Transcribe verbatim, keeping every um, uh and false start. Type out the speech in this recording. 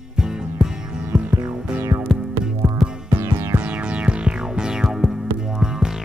(no speech)